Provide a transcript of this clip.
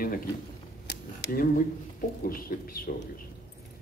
Aquí, tinham muy poucos episódios.